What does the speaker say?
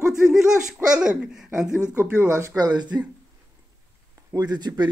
Trimit la școală. Am trimis copilul la școală, știi? Uite ce.